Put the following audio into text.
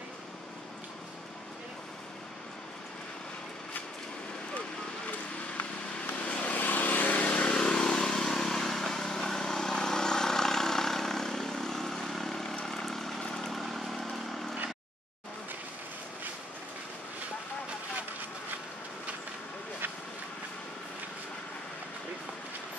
(no speech)